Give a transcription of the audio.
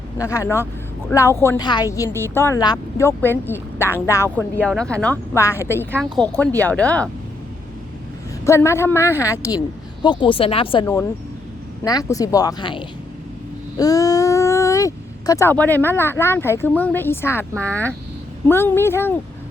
นะคะเนาะเราคนไทยยินดีต้อนรับยกเว้นอีกต่างดาวคนเดียวเนาะค่ะเนาะว่าให้แต่อีข้างโคกคนเดียวเด้อ เพิ่นมาทำมาหากิน พวกกูสนับสนุน นะกูสิบอกให้ เอ้ยเขาเจ้าบ่ได้มาละล้านไผคือมึงได้ออีชาติหมา มึงมีทั้ง